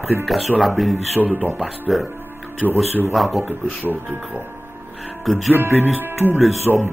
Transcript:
Prédication, la bénédiction de ton pasteur, tu recevras encore quelque chose de grand. Que Dieu bénisse tous les hommes.